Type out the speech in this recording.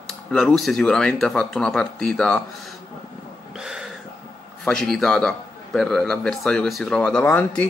La Russia sicuramente ha fatto una partita facilitata per l'avversario che si trova davanti.